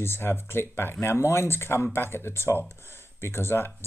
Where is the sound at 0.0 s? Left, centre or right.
Left.